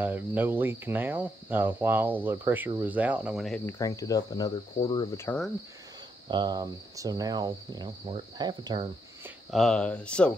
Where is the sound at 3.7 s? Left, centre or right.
Centre.